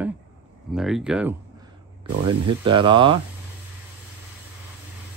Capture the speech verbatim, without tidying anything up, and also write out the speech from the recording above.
And there you go. Go ahead and hit that eye.